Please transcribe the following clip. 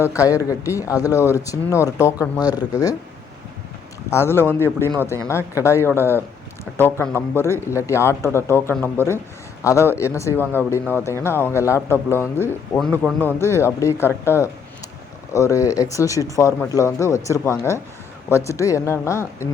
கயிறு கட்டி அதில் ஒரு சின்ன ஒரு டோக்கன் மாதிரி இருக்குது. அதில் வந்து எப்படின்னு பார்த்தீங்கன்னா கிடாயோட டோக்கன் நம்பரு இல்லாட்டி ஆட்டோட டோக்கன் நம்பரு அதை என்ன செய்வாங்க அப்படின்னு பார்த்தீங்கன்னா அவங்க லேப்டாப்பில் வந்து ஒன்றுக்கு ஒன்று வந்து அப்படியே கரெக்டாக ஒரு எக்ஸல் ஷீட் ஃபார்மேட்டில் வந்து வச்சுருப்பாங்க. வச்சுட்டு என்னென்னா.